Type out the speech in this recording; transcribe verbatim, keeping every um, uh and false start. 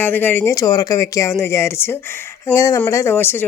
അത് കഴിഞ്ഞ് ചോറൊക്കെ വെക്കാമെന്ന് വിചാരിച്ച് അങ്ങനെ നമ്മുടെ ദോശ.